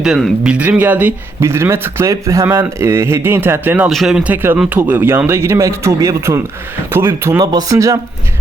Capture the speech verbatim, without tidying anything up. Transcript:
Bildirim geldi. Bildirime tıklayıp hemen e, hediye internetlerini aldı. Şöyle bir tekrardan to- yanında gireyim. Belki Tobi'ye buton Tobi butonuna basınca.